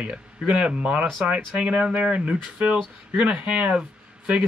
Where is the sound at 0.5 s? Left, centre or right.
Right.